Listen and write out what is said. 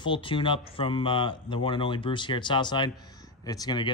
Full tune-up from the one and only Bruce here at Southside. It's gonna get